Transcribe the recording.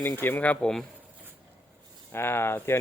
หนึ่งเข็มครับผม เที่ยว